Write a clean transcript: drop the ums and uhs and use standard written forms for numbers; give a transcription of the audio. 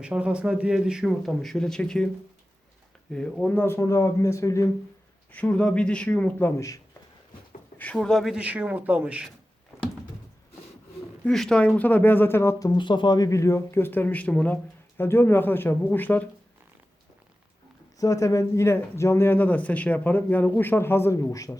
Arkasına diğer dişi yumurtlamış. Şöyle çekeyim. Ondan sonra abime söyleyeyim. Şurada bir dişi yumurtlamış. Şurada bir dişi yumurtlamış. 3 tane yumurta da ben zaten attım. Mustafa abi biliyor. Göstermiştim ona. Ya diyorum ya arkadaşlar, bu kuşlar zaten ben yine canlı yayında da size şey yaparım. Yani kuşlar hazır bir kuşlar.